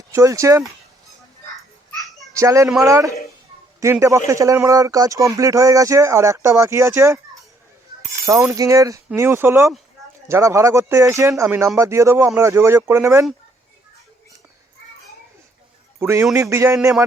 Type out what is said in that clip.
চলছে চ্যানেল মারার, তিনটে বক্সে চ্যানেল মারার কাজ কমপ্লিট হয়ে গেছে, আর একটা বাকি আছে। সাউন্ড কিংয়ের নিউ 16, যারা ভাড়া করতে চাইছেন আমি নাম্বার দিয়ে দেবো, আপনারা যোগাযোগ করে নেবেন। পুরো ইউনিক ডিজাইন নিয়ে।